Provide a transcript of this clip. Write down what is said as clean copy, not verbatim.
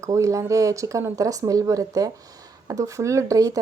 ಇಲ್ಲಾಂದರೆ ಚಿಕನ್ ಒಂಥರ ಸ್ಮೆಲ್ ಬರುತ್ತೆ. ಅದು ಫುಲ್ ಡ್ರೈ.